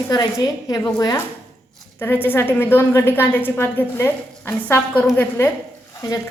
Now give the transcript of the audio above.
करायची हे बघूया. तर ह्याच्यासाठी मी 2 गड्डी कांद्याची पात घेतलेत आणि साफ करून घेतलेत. ह्याच्यात.